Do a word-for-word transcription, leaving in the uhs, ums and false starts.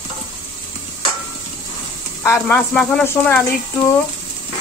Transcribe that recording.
আর মাছ মাখানোর সময় আমি একটু